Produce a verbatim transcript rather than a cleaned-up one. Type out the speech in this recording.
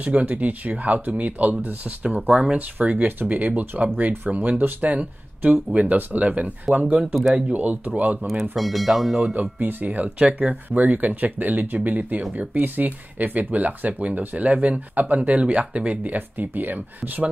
Going to teach you how to meet all of the system requirements for you guys to be able to upgrade from Windows ten to Windows eleven. I'm going to guide you all throughout, my man, from the download of P C Health Checker, where you can check the eligibility of your P C, if it will accept Windows eleven, up until we activate the F T P M. Just wanna